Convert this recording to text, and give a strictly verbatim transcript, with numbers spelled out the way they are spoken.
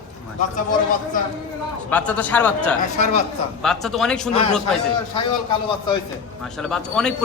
বাচ্চা বড় বাচ্চা। বাচ্চা তো ষাঁড় বাচ্চা। হ্যাঁ, ষাঁড় বাচ্চা। বাচ্চা তো অনেক সুন্দর গ্রোথ পাইছে। সাইওয়াল কালো বাচ্চা হয়েছে। মাশাআল্লাহ, বাচ্চা অনেক।